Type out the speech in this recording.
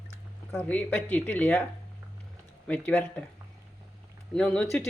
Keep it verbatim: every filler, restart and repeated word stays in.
കറി പറ്റിയിട്ടില്ല, വറ്റി വരട്ടെ. ഇനി ഒന്ന് ചുറ്റി.